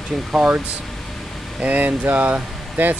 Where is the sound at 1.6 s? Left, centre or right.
Right.